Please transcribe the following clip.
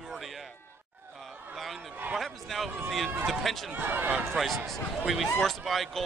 Already at. What happens now with the pension crisis? We be forced to buy gold.